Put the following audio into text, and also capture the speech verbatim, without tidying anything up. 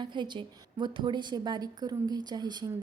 टाकायचे व थोडेसे बारीक करून घ्यायचे आहे शेंगदाणे.